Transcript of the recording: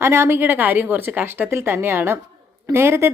അനാമികയുടെ കാര്യം കുറച്ച് കഷ്ടത്തിൽ തന്നെയാണ്. നേരത്തെ.